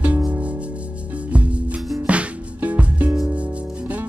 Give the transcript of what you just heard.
(no speech)